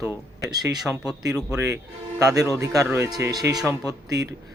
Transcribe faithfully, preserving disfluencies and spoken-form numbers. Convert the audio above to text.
সেই সম্পত্তির উপরে কাদের অধিকার রয়েছে, সেই সম্পত্তির।